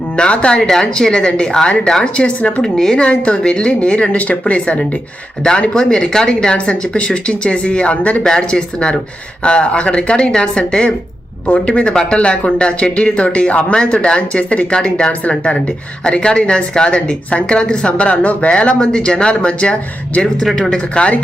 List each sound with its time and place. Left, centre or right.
0.2 s speech: centre
2.6 s speech: centre